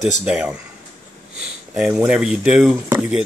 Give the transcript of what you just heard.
This down. And whenever you do, you get